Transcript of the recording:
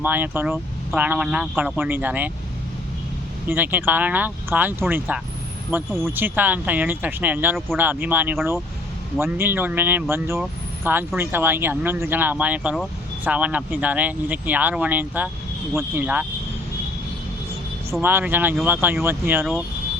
ಅಮಾಯಕರು ಪ್ರಾಣವನ್ನು ಕಳ್ಕೊಂಡಿದ್ದಾರೆ. ಇದಕ್ಕೆ ಕಾರಣ ಕಾಲ್ತುಳಿತ ಮತ್ತು ಉಚಿತ ಅಂತ ಹೇಳಿದ ತಕ್ಷಣ ಎಲ್ಲರೂ ಕೂಡ ಅಭಿಮಾನಿಗಳು ಒಂದಿಲ್ಲೊಮ್ಮೆ ಬಂದು ಕಾಲ್ತುಳಿತವಾಗಿ 11 ಜನ ಅಮಾಯಕರು ಸಾವನ್ನಪ್ಪಿದ್ದಾರೆ. ಇದಕ್ಕೆ ಯಾರು ಹೊಣೆ ಅಂತ ಗೊತ್ತಿಲ್ಲ. ಸುಮಾರು ಜನ ಯುವಕ ಯುವತಿಯರು.